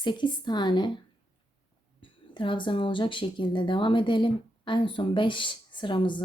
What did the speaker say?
8 tane trabzan olacak şekilde devam edelim. En son 5 sıramızı.